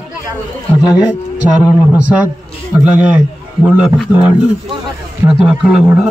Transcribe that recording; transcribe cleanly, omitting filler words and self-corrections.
అట్లాగే చారుగుండ్ల ప్రసాద్, అట్లాగే ఊళ్ళో పెద్దవాళ్ళు ప్రతి ఒక్కళ్ళు కూడా.